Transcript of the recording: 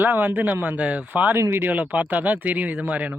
எல்லாம் வந்து நம்ம அந்த ஃபாரின் வீடியோவில் பார்த்தா தான் தெரியும் இது மாதிரியான.